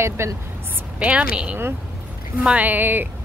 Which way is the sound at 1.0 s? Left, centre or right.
Centre.